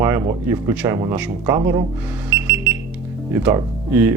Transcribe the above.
Маємо і включаємо нашу камеру. І так, і